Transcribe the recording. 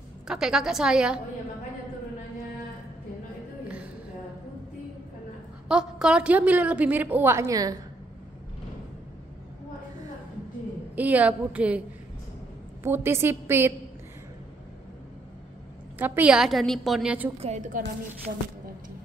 Kakek-kakek saya. Oh ya, makanya turunannya Deno itu ya sudah putih karena. Oh, kalau dia lebih mirip uaknya. Uak itu nggak gede. Iya, bude. Putih sipit. Tapi ya ada niponnya juga itu karena nipon itu tadi.